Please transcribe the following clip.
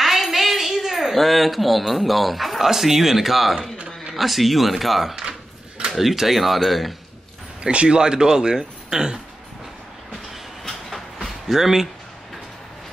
I ain't mad either. Man, come on, man. I'm gone. I see you in the car. I see you in the car. You taking all day. Make sure you lock the door, Lid. You hear me?